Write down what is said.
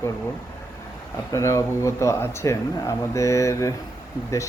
করব। আপনারা অবগত আছেন, আমাদের দেশে।